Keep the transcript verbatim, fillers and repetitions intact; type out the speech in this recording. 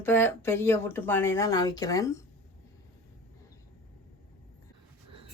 இப்போ பெரிய புட்டு பானை தான் நான் வைக்கிறேன்.